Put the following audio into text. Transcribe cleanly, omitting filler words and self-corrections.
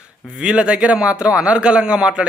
వీళ్ళ దగ్గర మాత్రం అనర్గళంగా మాట్లాడే.